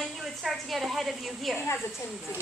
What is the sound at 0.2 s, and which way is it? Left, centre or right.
A woman's voice, centre.